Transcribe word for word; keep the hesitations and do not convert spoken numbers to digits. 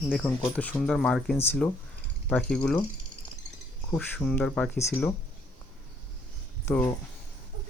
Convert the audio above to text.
দেখুন কত সুন্দর মার্কিন ছিল পাখিগুলো, খুব সুন্দর পাখি ছিল। তো।